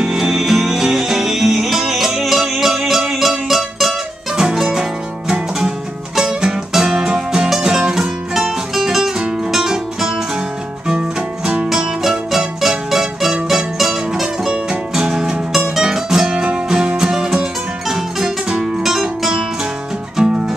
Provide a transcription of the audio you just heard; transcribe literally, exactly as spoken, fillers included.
(no speech)